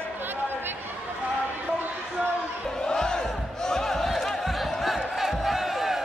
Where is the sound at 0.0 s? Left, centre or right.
Right.